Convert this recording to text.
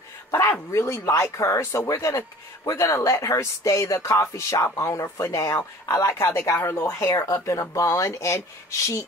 But I really like her, so we're gonna let her stay the coffee shop owner for now. I like how they got her little hair up in a bun, and she